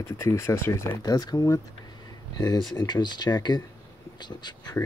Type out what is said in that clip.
The two accessories that it does come with, his entrance jacket, which looks pretty.